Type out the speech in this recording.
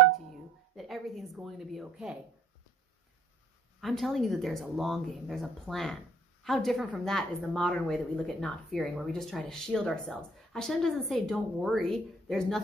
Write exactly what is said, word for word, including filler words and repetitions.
To you that everything's going to be okay. I'm telling you that there's a long game, there's a plan. How different from that is the modern way that we look at not fearing, where we just try to shield ourselves. Hashem doesn't say, don't worry, there's nothing.